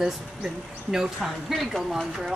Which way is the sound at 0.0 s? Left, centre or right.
Centre.